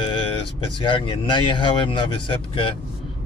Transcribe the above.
Specjalnie najechałem na wysepkę.